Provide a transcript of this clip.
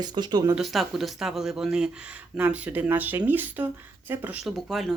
Безкоштовну доставку доставили вони нам сюди в наше місто. Це пройшло буквально.